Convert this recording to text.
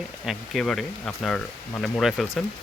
একেবারে আপনার মানে মোড়ায় ফেলছেন।